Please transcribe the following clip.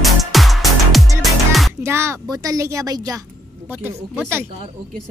चल भाई जा, जा बोतल लेके आ भाई, जा बोतल बोतल।